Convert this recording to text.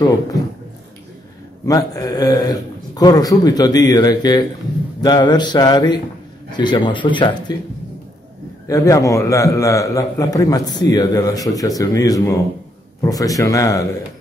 Sopra. Ma corro subito a dire che da avversari ci siamo associati e abbiamo la primazia dell'associazionismo professionale.